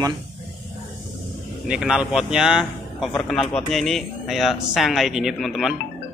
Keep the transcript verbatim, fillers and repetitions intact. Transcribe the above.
Ini knalpotnya, cover knalpotnya ini kayak seng kayak gini teman-teman.